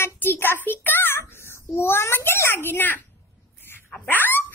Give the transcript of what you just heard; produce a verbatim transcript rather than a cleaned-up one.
টিকা ফিকা ও আমাকে লাগে না। আমরা।